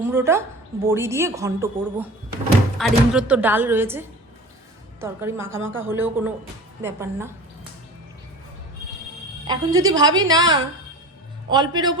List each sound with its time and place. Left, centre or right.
0.0 s a woman's voice: centre
5.5 s speech: right
5.8 s a woman's voice: centre
9.5 s a woman's voice: centre